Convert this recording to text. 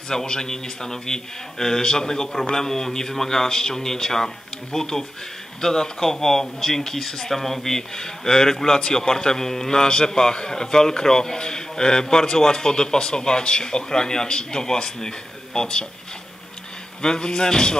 Założenie nie stanowi żadnego problemu, nie wymaga ściągnięcia butów. Dodatkowo dzięki systemowi regulacji opartemu na rzepach Velcro bardzo łatwo dopasować ochraniacz do własnych potrzeb. Wewnętrzny